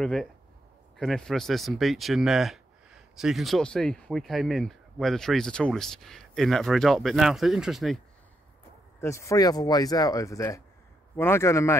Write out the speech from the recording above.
Privet, coniferous, there's some beech in there. So you can sort of see we came in where the trees are tallest in that very dark bit. Now, interestingly, there's three other ways out over there. When I go to May,